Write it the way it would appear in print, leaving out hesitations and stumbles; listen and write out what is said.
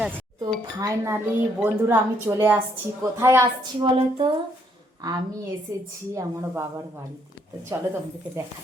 তো ফাইনালি বন্ধুরা আমি চলে আসছি। কোথায় আসছি বলো তো? আমি এসেছি আমার বাবার বাড়িতে। তো চলো তোমাদেরকে দেখা।